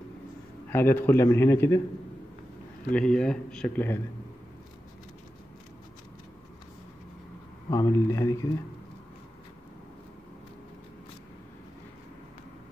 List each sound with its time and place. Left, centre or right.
0.7 s a man's voice: centre
2.9 s speech: centre
7.7 s a man's voice: centre